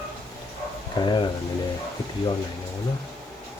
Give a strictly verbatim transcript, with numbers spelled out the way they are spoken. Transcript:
ကိုင်ရတာကနည်းနည်းကတိရောက်နိုင်တယ်ပေါ့နော်။